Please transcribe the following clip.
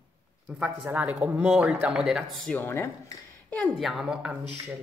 Infatti salare con molta moderazione. E andiamo a miscelare.